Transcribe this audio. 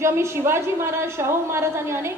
जेव्हा मी शिवाजी महाराज, शाहू महाराज आणि अनेक.